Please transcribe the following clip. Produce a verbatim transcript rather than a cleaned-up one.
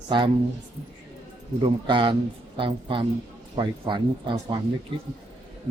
ตาม อุดมการณ์ตามความใฝ่ฝันตามความนึกคิด